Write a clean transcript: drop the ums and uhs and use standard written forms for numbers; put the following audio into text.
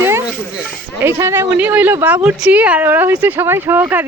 এইখানে উনি হইলো বাবুর্চি আর ওরা হইছে সবাই সহকারী।